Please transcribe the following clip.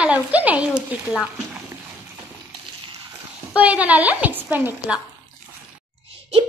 அளவுக்கு நெய் ஊற்றிக்கலாம். இப்போ இதை நல்லா மிக்ஸ் பண்ணிக்கலாம். இப்போ